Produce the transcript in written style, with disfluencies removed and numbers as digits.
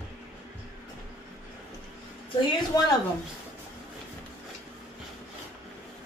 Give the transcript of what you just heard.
So here's one of them.